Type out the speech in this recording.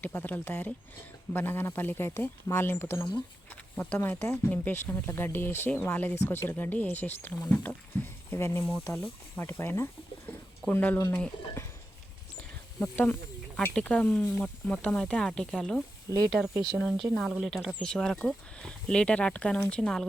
పత్రాల తయారీ బనగానపల్లికి అయితే మాల్ నింపుతున్నాము. మొత్తం అయితే నింపేసినాము. ఇట్లా గడ్డి వేసి వాళ్ళే తీసుకొచ్చారు, గడ్డి వేసేస్తున్నాం అన్నట్టు. ఇవన్నీ మూతలు, వాటిపైన కుండలు ఉన్నాయి. మొత్తం అట్టిక మొత్తం అయితే అటికలు లీటర్ ఫిష్ నుంచి 4 లీటర్ల ఫిష్ వరకు, లీటర్ అటక నుంచి 4.